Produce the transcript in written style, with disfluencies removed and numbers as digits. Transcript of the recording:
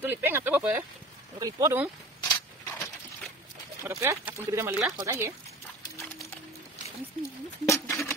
Lípé ngatobopé. Odokké lípodung. Odokké appun kídídém mélíkla hojaiye.